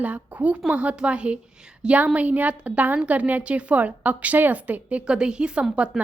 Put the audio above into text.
खूप महत्त्व आहे. या महिन्यात दान करण्याचे फळ अक्षय असते, ते कधीही संपत नाही.